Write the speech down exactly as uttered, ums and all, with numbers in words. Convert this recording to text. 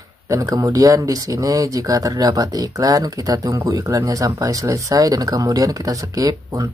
Dan kemudian di sini jika terdapat iklan, kita tunggu iklannya sampai selesai dan kemudian kita skip.